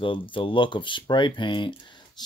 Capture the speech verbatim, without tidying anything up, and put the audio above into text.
The, the look of spray paint.